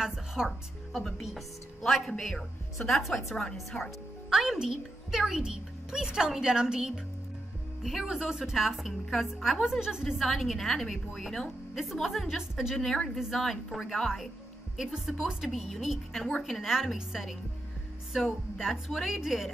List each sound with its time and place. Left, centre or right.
0.1 s music: centre
0.9 s a woman's voice: centre
3.7 s speech: left
4.3 s a woman's voice: centre
10.2 s a woman's voice: centre
12.7 s a woman's voice: centre